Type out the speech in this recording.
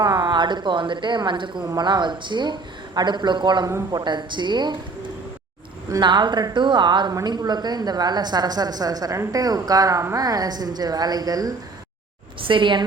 அடுப்பை வந்துட்டு மஞ்சள் குங்குமம்லாம் வச்சு அடுப்பில் கோலமும் போட்டாச்சு. 4:30 to 6 மணிக்குள்ளக்க இந்த வேலை சர சர சர சரன்ட்டு உட்காராமல் செஞ்ச வேலைகள். சரி.